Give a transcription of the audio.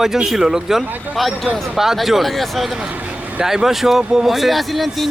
কয়জন ছিল লোকজন? পাঁচজন। পাঁচজন। ড্রাইভার সহ প্রোবক্সে। ছিলেন।